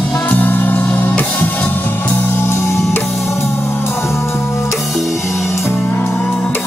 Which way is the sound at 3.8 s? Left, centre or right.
Left.